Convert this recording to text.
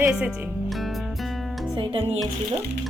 এসেছে, সেইটা নিয়েছিল।